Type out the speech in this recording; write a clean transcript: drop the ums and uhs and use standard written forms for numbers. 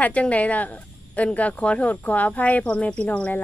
ถ้าจังใดล่ะ เอิ้นก็ขอโทษขออภัยพ่อแม่พี่น้องหล